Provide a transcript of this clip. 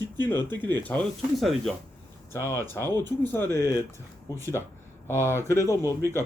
뒷뒤는 어떻게 돼요? 좌우 충살이죠. 자, 좌우 충살에 봅시다. 아, 그래도 뭡니까?